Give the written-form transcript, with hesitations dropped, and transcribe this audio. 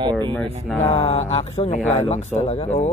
Transformers na Na action, yung may halong soft, climax talaga. ganun. Oo.